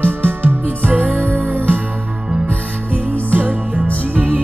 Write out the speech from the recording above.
이제 잊어야지.